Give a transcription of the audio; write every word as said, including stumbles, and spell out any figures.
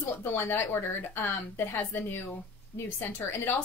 The one that I ordered um, that has the new new center, and it also